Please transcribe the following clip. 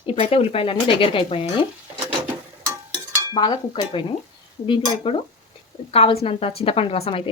ఇప్పుడైతే ఉల్లిపాయలన్నీ దగ్గరికి అయిపోయాయి, బాగా కుక్ అయిపోయినాయి. దీంట్లో ఇప్పుడు కావాల్సినంత చింతపండు రసం అయితే.